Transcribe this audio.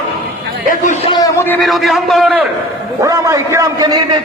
21 সালে মোদী বিরোধী আন্দোলনের ওলামায়ে কেরামকে নির্দেশ।